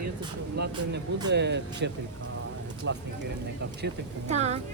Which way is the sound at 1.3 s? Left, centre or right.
Right.